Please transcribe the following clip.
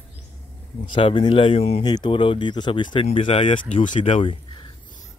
Sabi nila yung hito raw dito sa Western Visayas, juicy daw eh.